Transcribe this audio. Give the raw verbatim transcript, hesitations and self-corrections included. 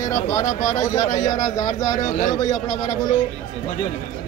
बारह बारह ग्यारह ग्यारह हजार हजार। बोलो भाई, अपना बारह बोलो।